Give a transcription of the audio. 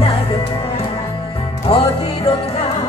나겠다. 어디론가.